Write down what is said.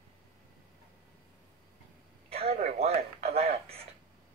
Timer 1 elapsed.